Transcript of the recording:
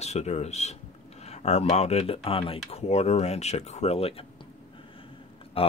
Capacitors are mounted on a 1/4 inch acrylic.